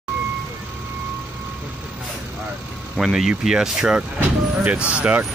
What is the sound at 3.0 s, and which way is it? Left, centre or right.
Speech, centre.